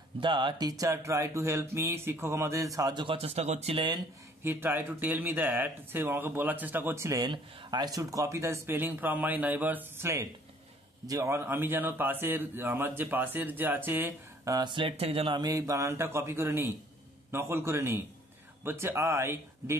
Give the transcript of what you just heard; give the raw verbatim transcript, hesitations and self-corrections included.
The teacher tried to help me, শিক্ষক আমাদের সাহায্য করার চেষ্টা করছিলেন। He tried to tell me that, সে আমাকে বলার চেষ্টা করছিলেন, I should copy the spelling from my neighbour's slate, যে আমার- আমি যেন পাশের আমার যে পাশের যে আছে স্লেট থেকে যেন আমি এই বানানটা কপি করে নিই, নকল করে নিই। বলছে, I did.